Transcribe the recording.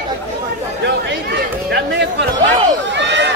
Yo, Angel, that man's gonna.